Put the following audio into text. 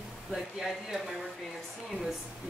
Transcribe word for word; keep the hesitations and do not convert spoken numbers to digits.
Like, the idea of my work being obscene was, you